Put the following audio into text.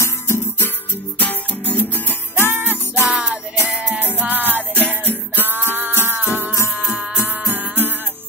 Наш адрес, адрес наш.